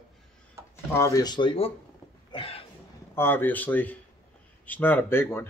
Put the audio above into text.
Obviously, it's not a big one.